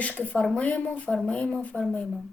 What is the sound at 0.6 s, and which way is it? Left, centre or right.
Speech, left.